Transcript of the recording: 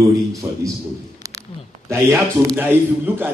Glory for this movie. That he had to, that if you look at